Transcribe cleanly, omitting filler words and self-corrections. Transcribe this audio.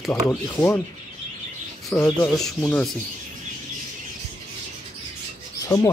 تلاحظوا الإخوان فهذا عش مناسب. فهم.